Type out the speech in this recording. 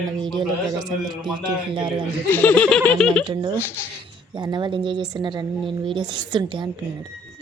వీడియోలో బ్రదర్స్ అందరు టీకి వెళ్ళారు అని చెప్పిన కదా అని అంటుండు. అన్న వాళ్ళు ఎంజాయ్ చేస్తున్నారు అని నేను వీడియో తీస్తుంటే అంటున్నాడు.